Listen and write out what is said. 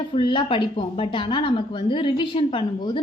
ஃபுல்லாக படிப்போம். பட் ஆனால் நமக்கு வந்து ரிவிஷன் பண்ணும்போது.